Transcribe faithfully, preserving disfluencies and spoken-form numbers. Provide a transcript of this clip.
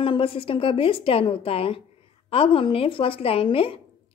Number system का base ten होता है। अब हमने फर्स्ट लाइन में।